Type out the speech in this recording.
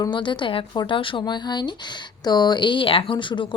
ওর মধ্যে তো এক ফোঁটাও সময় হয়নি, তো এই এখন শুরু।